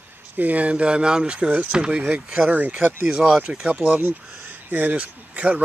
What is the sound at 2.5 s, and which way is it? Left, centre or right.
Speech, right.